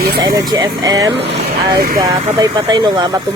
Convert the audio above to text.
Sa Energy FM, ag kabay pa tay, no, nga